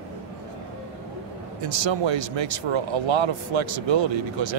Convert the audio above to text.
In some ways makes for a lot of flexibility because